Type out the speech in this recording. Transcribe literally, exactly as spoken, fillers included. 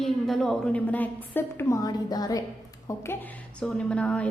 ಅವರು ನಿಮ್ಮನ್ನು ಅಕ್ಸೆಪ್ಟ್ ಮಾಡಿದ್ದಾರೆ. ಓಕೆ, ಸೊ ನಿಮ್ಮನ್ನು.